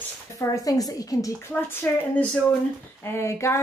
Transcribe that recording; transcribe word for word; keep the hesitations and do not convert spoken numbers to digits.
For things that you can declutter in the zone, uh, garden.